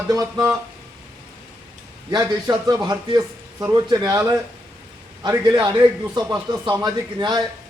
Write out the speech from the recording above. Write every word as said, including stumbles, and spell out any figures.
माध्यमातून या देशाचं भारतीय सर्वोच्च न्यायालय आणि गेल्या अनेक दिवसापासून सामाजिक न्याय.